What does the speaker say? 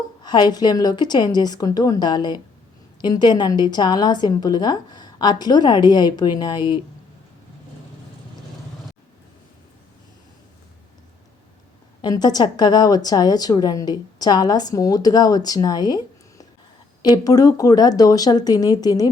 High ఫ్లేమ్లోకి change చేసుకుంటూ ఉండాలి. ఇంతేనండి, చాలా సింపుల్గా అట్లు రెడీ అయిపోయినాయి. ఎంత చక్కగా వచ్చాయో చూడండి, చాలా స్మూత్గా వచ్చినాయి. ఎప్పుడూ కూడా దోశలు తిని తిని.